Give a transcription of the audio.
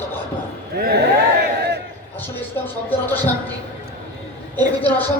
ভয় পায়। আসলে ইসলাম শব্দের অর্থ শান্তি, এর ভিতরে অশান্তি।